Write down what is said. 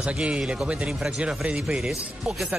Aquí le cometen infracción a Freddy Pérez.